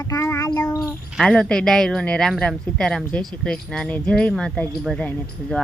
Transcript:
હાલો તે ડાયરો ને રામ રામ સીતારામ, જય શ્રી કૃષ્ણ અને જય માતાજી બધાને. તો જો.